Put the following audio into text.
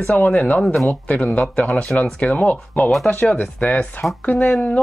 さんはね、なんで持ってるんだって話なんですけども、まあ私はですね、昨年の